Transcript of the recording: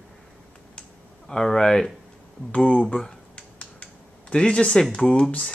Alright. Boob. Did he just say boobs?